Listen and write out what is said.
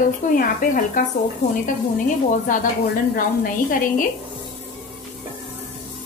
दोस्तों यहाँ पे हल्का सॉफ्ट होने तक भूनेंगे, बहुत ज़्यादा गोल्डन ब्राउन नहीं करेंगे।